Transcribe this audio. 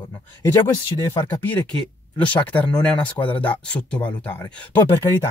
E già questo ci deve far capire che lo Shakhtar non è una squadra da sottovalutare. Poi, per carità,